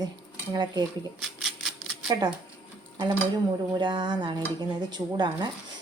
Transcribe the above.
നിങ്ങളെ കേൾപ്പിക്കാം കേട്ടോ. നല്ല മുരു മുരു മുരാന്നാണ് ഇരിക്കുന്നത്. ഇത് ചൂടാണ്.